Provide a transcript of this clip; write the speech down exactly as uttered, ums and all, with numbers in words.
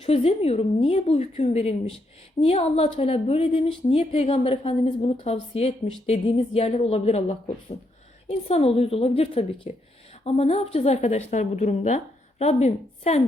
Çözemiyorum. Niye bu hüküm verilmiş? Niye Allah Teala böyle demiş? Niye Peygamber Efendimiz bunu tavsiye etmiş dediğimiz yerler olabilir, Allah korusun. İnsanoğluyuz, olabilir tabii ki. Ama ne yapacağız arkadaşlar bu durumda? Rabbim sen